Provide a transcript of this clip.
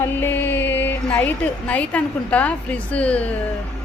మళ్ళీ నైట్ అనుకుంటా ఫ్రిడ్జ్.